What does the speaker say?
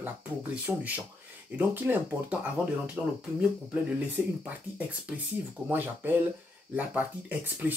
La progression du chant. Et donc, il est important, avant de rentrer dans le premier couplet, de laisser une partie expressive que moi j'appelle la partie expression.